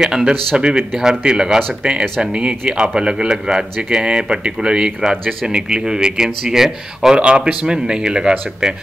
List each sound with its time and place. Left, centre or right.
0.0 s a man's voice: centre
7.2 s speech: right